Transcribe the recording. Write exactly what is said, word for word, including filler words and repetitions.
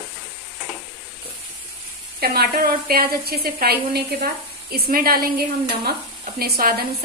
टमाटर और प्याज अच्छे से फ्राई होने के बाद इसमें डालेंगे हम नमक अपने स्वाद अनुसार।